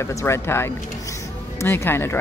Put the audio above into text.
It's red tag. It kind of